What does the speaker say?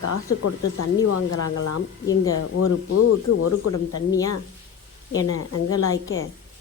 காசு கொடுத்து தண்ணி வாங்குறாங்களாம், இங்கே ஒரு பூவுக்கு ஒரு குடம் தண்ணியா என அங்கலாய்க்க.